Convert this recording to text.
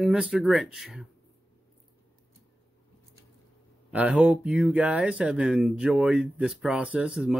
Mr. Grinch. I hope you guys have enjoyed this process as much.